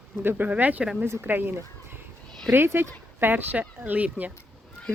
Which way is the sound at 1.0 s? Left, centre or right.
Right.